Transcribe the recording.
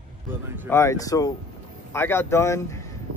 All right, so I got done.